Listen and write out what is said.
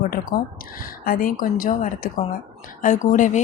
போட்டிருக்கோம். அதையும் கொஞ்சம் வறுத்துக்கோங்க. அது கூடவே.